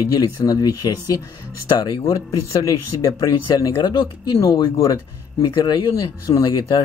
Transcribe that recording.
Делится на две части. Старый город, представляющий себя провинциальный городок, и новый город, микрорайоны с многоэтажными.